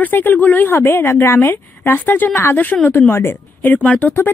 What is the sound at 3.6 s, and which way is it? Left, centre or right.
Speech, left.